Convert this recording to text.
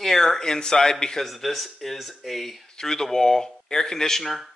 air inside because this is a through the wall air conditioner.